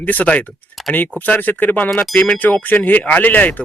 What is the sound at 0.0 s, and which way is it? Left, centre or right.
Speech, left.